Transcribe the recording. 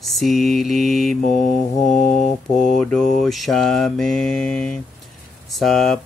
Sili moho podo shame.